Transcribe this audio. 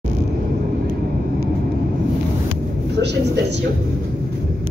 Prochaine station.